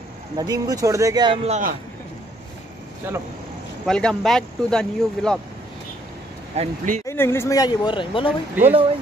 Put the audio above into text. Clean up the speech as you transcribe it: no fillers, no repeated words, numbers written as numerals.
Nadeem को छोड़ दे के हम लगा। चलो। Welcome back to the new vlog. And please English में क्या बोल रहे हैं, बोलो भाई, बोलो भाई।